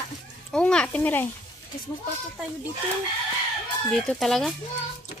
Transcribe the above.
Oo nga, Timiray. Christmas party tayo dito. Dito talaga.